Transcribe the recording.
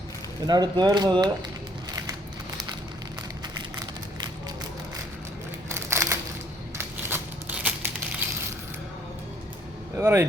പിന്നെ അടുത്ത് വരുന്നത് വെറൈറ്റി.